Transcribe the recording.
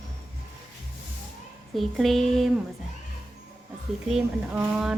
สีครีมว่าซั่น สีครีมอ่อนๆ